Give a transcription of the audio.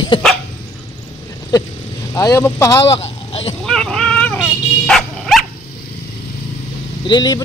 Ayaw magpahawak. Ililibot.